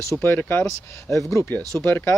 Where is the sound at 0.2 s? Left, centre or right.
Left.